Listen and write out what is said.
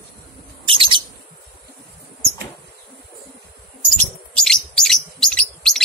(no speech)